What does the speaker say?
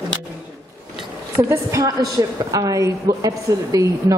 So this partnership, I will absolutely not.